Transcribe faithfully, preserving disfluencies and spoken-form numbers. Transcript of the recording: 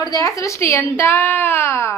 ನೋಡ್ದೆ ಸೃಷ್ಟಿ ಎಂತ.